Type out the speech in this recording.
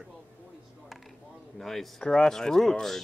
Nice. Grassroots.